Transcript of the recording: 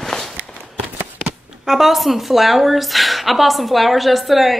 I bought some flowers. I bought some flowers yesterday.